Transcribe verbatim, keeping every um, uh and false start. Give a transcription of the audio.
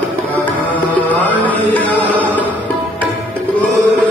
کہانیاں۔